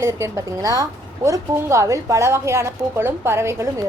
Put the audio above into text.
எழுதியிருக்கேன்னு பார்த்தீங்கன்னா, ஒரு பூங்காவில் பல வகையான பூக்களும் பறவைகளும்.